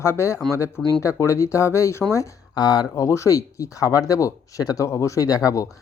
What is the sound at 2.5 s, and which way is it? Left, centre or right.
Speech, left.